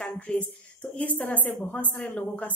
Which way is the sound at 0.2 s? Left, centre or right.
Centre.